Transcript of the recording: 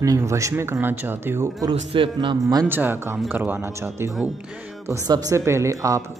अपने वश में करना चाहते हो और उससे अपना मन चाहा काम करवाना चाहते हो, तो सबसे पहले आप।